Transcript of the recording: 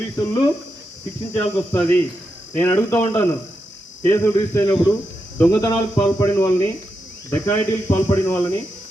పోలీసులు శిక్షించాల్సి వస్తుంది. నేను అడుగుతూ ఉంటాను, కేసులు రిజిస్టర్ అయినప్పుడు దొంగతనాలకు పాల్పడిన వాళ్ళని, డెకాయిటీలకు పాల్పడిన వాళ్ళని.